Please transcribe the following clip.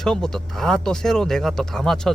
처음부터 다 또 새로 내가 또 다 맞춰.